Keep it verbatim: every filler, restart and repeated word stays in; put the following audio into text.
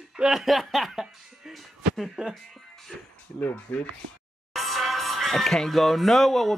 You little bitch. I can't go nowhere with.